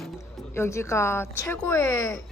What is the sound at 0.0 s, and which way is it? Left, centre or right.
A woman's voice, centre.